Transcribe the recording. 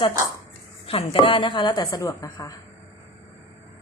จะ หั่นก็ได้นะคะ แล้วแต่สะดวกนะคะ